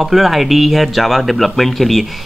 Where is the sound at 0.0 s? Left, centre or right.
Centre.